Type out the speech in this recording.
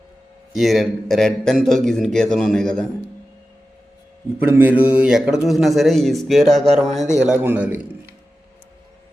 ఈ రెడ్ పెన్తో గీసిన గీతలు ఉన్నాయి కదా, ఇప్పుడు మీరు ఎక్కడ చూసినా సరే ఈ స్క్వేర్ ఆకారం అనేది ఎలాగ ఉండాలి.